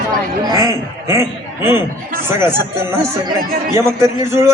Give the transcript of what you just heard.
सगळं सत्यानाश सगळं. ये मग तरी नीट जुळवा.